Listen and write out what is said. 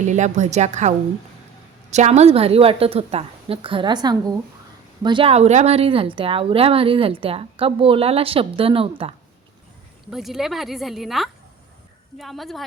केलेल्या भज्या खाऊन जामच भारी वाटत होता. न खरा सांगू, भज्या आवऱ्या भारी झालत्या, आवऱ्या भारी झालत्या का बोलायला शब्द नव्हता. भजी लय भारी झाली ना? जामच भारी.